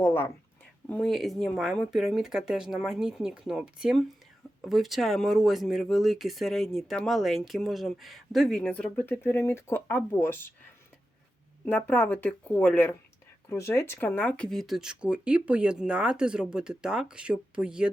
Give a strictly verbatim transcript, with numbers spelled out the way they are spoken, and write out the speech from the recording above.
Ми знімаємо, пірамідка теж на магнітній кнопці. Вивчаємо розмір великий, середній та маленький. Можемо довільно зробити пірамідку, або ж направити колір кружечка на квіточку і поєднати, зробити так, щоб поєднати.